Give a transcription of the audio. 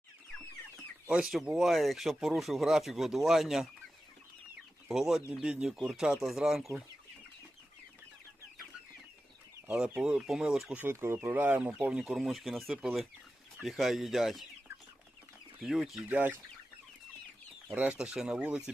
Ось що буває, якщо порушив графік годування. Голодні бідні курчата зранку. Але помилочку швидко виправляємо, повні кормушки насипали і хай їдять. П'ють, їдять. Решта ще на вулиці.